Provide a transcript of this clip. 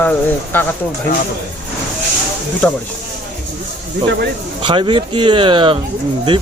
কাকাতো ভাই, দুটা বাড়ি। ফায়ার ব্রিগেড কি দেরি?